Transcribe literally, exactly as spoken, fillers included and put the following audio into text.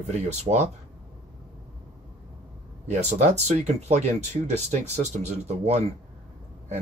Video swap. Yeah, so that's so you can plug in two distinct systems into the one. And